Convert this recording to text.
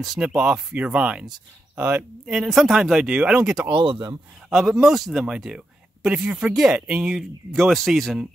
Snip off your vines. And sometimes I do. I don't get to all of them, but most of them I do. But if you forget and you go a season